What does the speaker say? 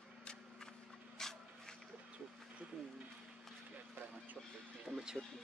ជប់ ប្រែមកឈុត មកឈុត។